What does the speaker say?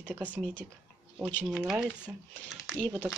Это косметик. Очень мне нравится. И вот такой.